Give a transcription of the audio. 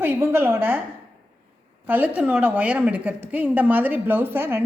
இப்போ இவங்களோட கழுத்தினோட உயரம் எடுக்கிறதுக்கு இந்த மாதிரி ப்ளவுஸை